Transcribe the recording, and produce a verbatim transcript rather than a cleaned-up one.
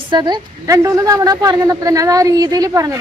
അത് രണ്ടു മൂന്ന് തവണ പറഞ്ഞു തന്നപ്പോ തന്നെ അത് ആ രീതിയിൽ പറഞ്ഞു.